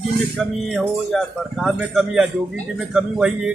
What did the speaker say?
जी में कमी हो या सरकार में कमी या योगी जी में कमी, वही।